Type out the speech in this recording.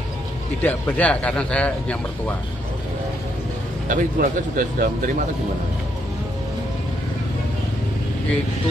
Tidak berhak karena saya hanya mertua. Tapi keluarga sudah menerima atau gimana? Itu.